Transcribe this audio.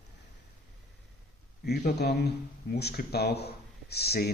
Übergang Muskelbauch, Sehne.